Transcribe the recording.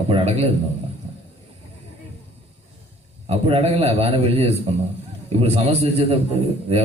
అప్పుడు అడగలేదు నువ్వు, అప్పుడు అడగలే, బాగానే పెళ్లి చేసుకున్నావు. ఇప్పుడు సమస్య వచ్చేటప్పుడు.